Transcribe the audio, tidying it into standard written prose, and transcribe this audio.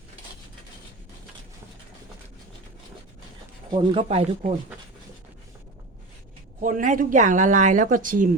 คนเข้าไปทุกคน คนให้ทุกอย่างละลายแล้วก็ชิม